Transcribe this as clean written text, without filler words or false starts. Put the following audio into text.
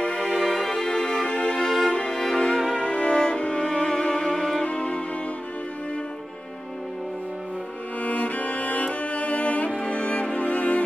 (no speech)